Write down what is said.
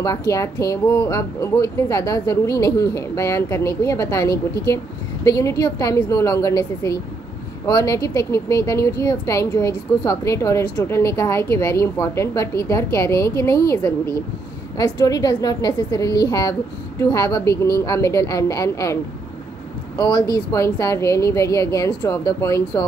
वाक़यात हैं वो अब वो इतने ज़्यादा ज़रूरी नहीं हैं बयान करने को या बताने को, ठीक है। The unity of time is no longer necessary. और नैरेटिव टेक्निक में the unity of time जो है, जिसको सॉक्रेट और एरिस्टोटल ने कहा है कि very important, but इधर कह रहे हैं कि नहीं है ज़रूरी। A story does not necessarily have to have a beginning, a middle and an end. All these points are really very against of the points of